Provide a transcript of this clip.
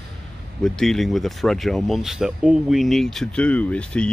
We're dealing with a fragile monster. All we need to do is to